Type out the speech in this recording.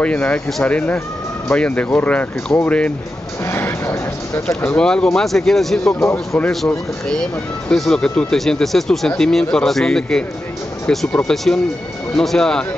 Vayan a X Arena, vayan de gorra, que cobren. ¿Algo más que quieras decir, Coco? No, pues con eso. Es lo que tú te sientes, es tu sentimiento a razón de que su profesión no sea.